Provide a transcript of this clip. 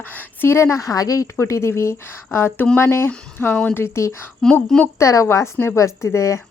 ಸೀರೆನ ಹಾಗೆ ಇಟ್ಬಿಟ್ಟಿದ್ದೀವಿ. ತುಂಬಾ ಒಂದು ರೀತಿ ಮುಗ್ ಮುಗ್ ಥರ ವಾಸನೆ ಬರ್ತಿದೆ.